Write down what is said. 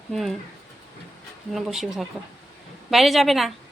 বসে থাকো, বাইরে যাবে না।